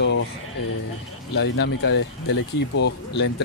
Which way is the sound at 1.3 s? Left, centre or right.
Left.